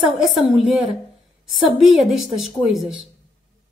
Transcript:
Essa mulher sabia destas coisas.